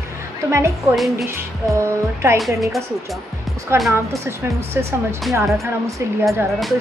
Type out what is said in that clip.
तो मैंने एक Korean dish try करने का सोचा। उसका नाम तो सच में मुझसे समझ नहीं आ रहा था, ना मुझसे लिया जा रहा था, तो।